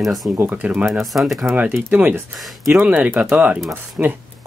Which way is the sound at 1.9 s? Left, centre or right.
Right.